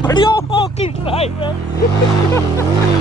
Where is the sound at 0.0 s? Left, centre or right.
Centre.